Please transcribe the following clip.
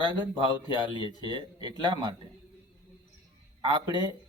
શરણાગત ભાવથી હાલીએ છીએ એટલા માટે આપણે.